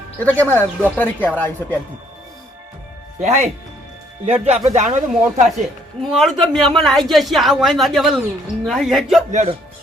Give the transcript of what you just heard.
એ તો કે ડોક્ટરે કહેવરાયું છે પહેલથી. ભાઈ, લેટ જો, આપણે જાણો તો મોડું થશે. મોડું તો મહેમાન આવી જશે. આ વાઈન વાગે હવે હેડજો. લેડો.